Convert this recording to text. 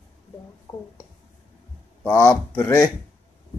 Dog coat. बाप रे।